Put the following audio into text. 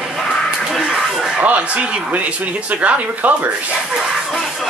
Oh, you see, when he hits the ground, he recovers.